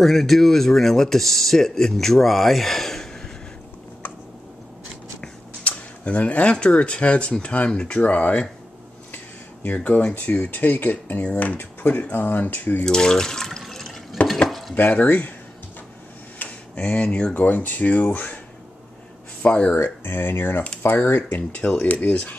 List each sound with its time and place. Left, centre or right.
0.0 s speech: centre
5.6 s speech: left
12.8 s water: centre
14.2 s stir: left
14.8 s speech: left
16.3 s tick-tock: left
17.3 s speech: left
19.4 s speech: left
19.7 s speech: left
21.5 s speech: centre
21.8 s speech: left